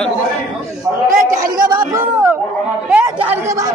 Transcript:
ए ठहर गए बापू, ए ठहर गए बापू।